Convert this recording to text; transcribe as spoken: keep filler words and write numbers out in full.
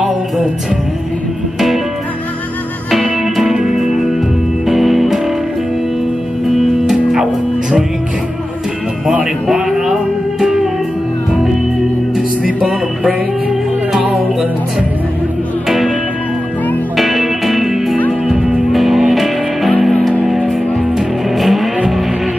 All the time. I would drink muddy water, sleep on a break all the time.